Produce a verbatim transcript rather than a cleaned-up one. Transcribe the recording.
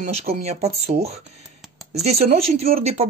Немножко у меня подсох. Здесь он очень твердый, по